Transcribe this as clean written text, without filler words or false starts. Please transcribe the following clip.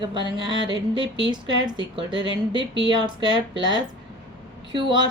பாருங்கள், ரெண்டு B square equal to ரெண்டு PR square plus QR.